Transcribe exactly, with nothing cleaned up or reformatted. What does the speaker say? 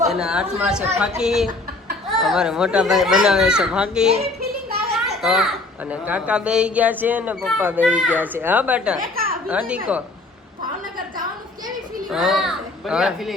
એના હાથમાં છે ફાકી. અમારે મોટા ભાઈ બનાવે છે ફાકી. તો અને કાકા બેહી ગયા છે અને પપ્પા બેહી ગયા છે. હા બેટા, હા દીકો. ભાવનગર જવાનું કેવી ફીલિંગ? હા. બઢિયા ફીલિંગ.